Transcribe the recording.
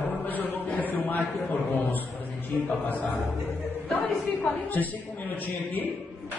Mas eu vou querer filmar aqui por uns presentinhos para passar. Então eles ficam ali? Vocês ficam um minutinho aqui.